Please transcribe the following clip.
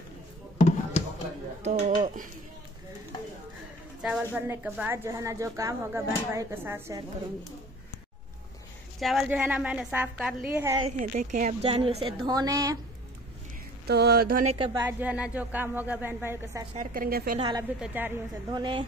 तो चावल भरने के बाद जो है ना जो काम होगा बहन भाई के साथ शेयर करूँगी। चावल जो है ना मैंने साफ़ कर लिए है, ये देखें अब जानी उसे धोने। तो धोने के बाद जो है ना जो काम होगा बहन भाई के साथ शेयर करेंगे। फिलहाल अभी तो जा रही हूँ उसे धोने।